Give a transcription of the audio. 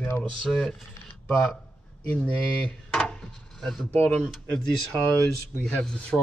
Be able to see it, but in there at the bottom of this hose we have the throttle.